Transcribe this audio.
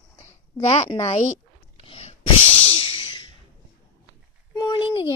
That night, morning again.